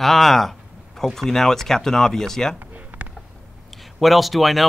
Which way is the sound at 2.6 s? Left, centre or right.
Right.